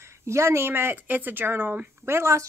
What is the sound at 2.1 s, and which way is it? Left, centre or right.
Speech, right.